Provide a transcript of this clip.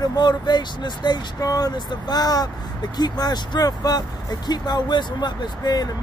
The motivation to stay strong and survive, to keep my strength up and keep my wisdom up is being the